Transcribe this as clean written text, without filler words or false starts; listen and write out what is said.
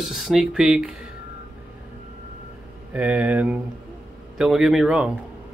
Just a sneak peek, and don't get me wrong,